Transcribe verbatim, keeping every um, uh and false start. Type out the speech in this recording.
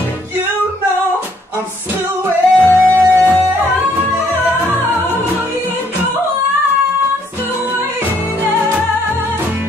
You know I'm still waiting. Oh, you know I'm still waiting.